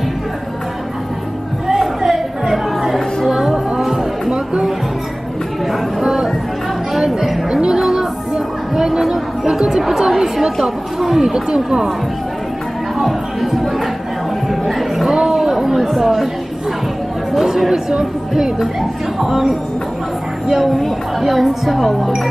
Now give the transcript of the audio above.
Hello, Marco？妞妞呢？呀，哎，妞妞，我刚才不知道为什么打不通你的电话。哦，Oh my god！我说为什么不可以的？嗯，呀，我们吃好了。